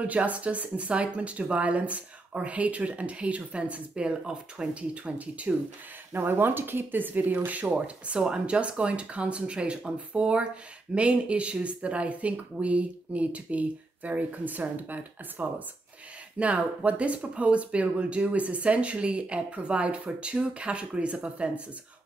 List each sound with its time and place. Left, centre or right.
0.0 s speech: right
6.1 s speech: right
7.8 s speech: right
14.4 s speech: right
16.3 s speech: right